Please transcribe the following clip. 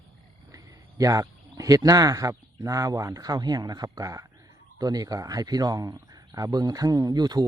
อยากเฮ็ดนาครับนาหว่านข้าวแห้งนะครับกะ ตัวนี้ก็ให้พี่น้องเบิ่งทั้ง YouTube.